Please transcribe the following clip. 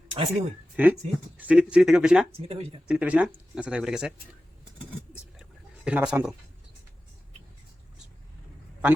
হ্যাঁ, চিনি থেকে বেশি না? চিনি থেকে বেশি না। আচ্ছা, তাই ঘুরে গেছে। এখানে আবার সালাম করো। পানি।